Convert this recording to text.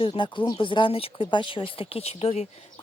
На клумбу зраночку і бачу ось такі чудові.